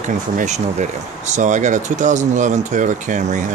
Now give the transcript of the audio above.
Informational video. So I got a 2011 Toyota Camry.